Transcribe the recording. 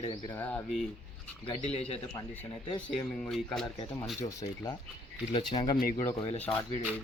తెంపిన కదా, అవి గడ్డి లేచి అయితే పండిస్తానైతే సేమ్ ఇంకో ఈ కలర్కి అయితే మంచిగా వస్తాయి. ఇట్లా ఇట్లా వచ్చినాక మీకు కూడా ఒకవేళ షార్ట్ వీడియో.